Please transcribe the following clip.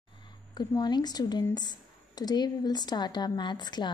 Good morning, students. Today we will start our maths class.